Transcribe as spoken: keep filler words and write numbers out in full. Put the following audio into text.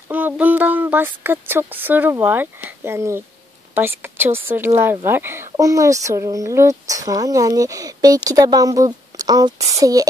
Ama bundan başka çok soru var. Yani başka çok sorular var. Onları sorun lütfen. Yani belki de ben bu altı şeyi.